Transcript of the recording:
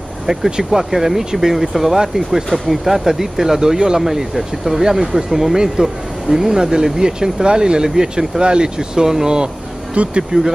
Eccoci qua cari amici, ben ritrovati in questa puntata di Te la do io la Malesia. Ci troviamo in questo momento in una delle vie centrali. Nelle vie centrali ci sono tutti i più